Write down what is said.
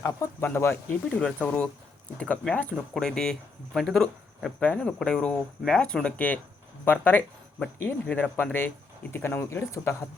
ಆಪತ್ ಬಾಂಧವ AB de Villiers ಅವರು ಇದೀಗ ಮ್ಯಾಚ್ ನೋಡೋಕೆ ಕೂಡ ಇದೆ ಬಂದಿದ್ದರು. ಪ್ಯಾನಲ್ ಕೂಡ ಇವರು ಮ್ಯಾಚ್ ನೋಡೋಕ್ಕೆ ಬರ್ತಾರೆ. ಬಟ್ ಏನು ಹೇಳಿದಾರಪ್ಪ ಅಂದರೆ, ಇದೀಗ ನಾವು 2010.